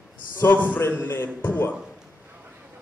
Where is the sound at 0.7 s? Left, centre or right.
Left.